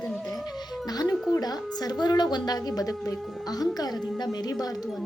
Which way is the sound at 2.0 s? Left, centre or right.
Left.